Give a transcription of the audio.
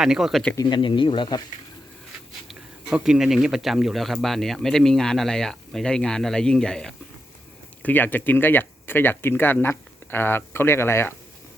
านนี้ก็จะกินกันอย่างนี้อยู่แล้วครับ เขากินกันอย่างนี้ประจำอยู่แล้วครับ บ้านนี้ไม่ได้มีงานอะไรอ่ะ ไม่ใช่งานอะไรยิ่งใหญ่อ่ะ คืออยากจะกินก็อยากกินก็นัด เขาเรียกอะไรอ่ะ